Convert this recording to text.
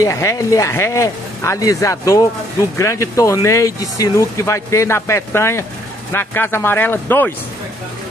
Realizador do grande torneio de sinuca que vai ter na Betanha, na Casa Amarela 2.